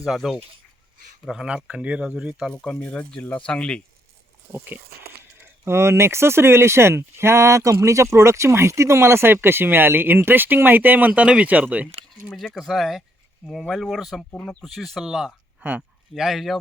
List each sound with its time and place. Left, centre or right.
0.0 s speech: centre
1.5 s speech: right
2.6 s speech: centre
3.2 s speech: left
4.5 s speech: right
5.6 s speech: right
12.5 s speech: centre
15.0 s speech: centre